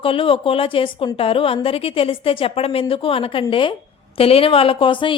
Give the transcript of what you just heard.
ఒకళ్ళు ఒక్కోలా చేసుకుంటారు. అందరికీ తెలిస్తే చెప్పడం ఎందుకు అనకండే. తెలియని వాళ్ళ కోసం.